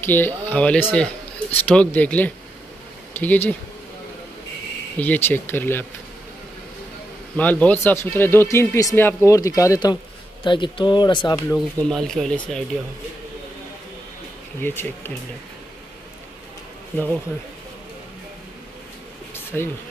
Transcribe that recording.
के हवाले से स्टॉक देख लें, ठीक है जी। ये चेक कर लें आप, माल बहुत साफ़ सुथरा है। 2-3 पीस मैं आपको और दिखा देता हूँ ताकि थोड़ा सा आप लोगों को माल के हवाले से आइडिया हो। ये चेक कर लें, देखो सही।